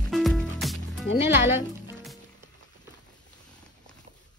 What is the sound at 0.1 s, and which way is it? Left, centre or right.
Music, centre.